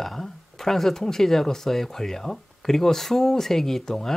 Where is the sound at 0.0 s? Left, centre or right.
Centre.